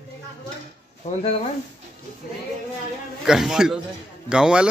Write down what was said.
कौन सा सामान? गाँव वालों।